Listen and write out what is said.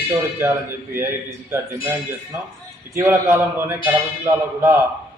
Recovery చేయాలని చెప్పి ఏఐటీసీగా demand చేస్తున్నాం. ఇటీవల కాలంలోనే కడప జిల్లాలో కూడా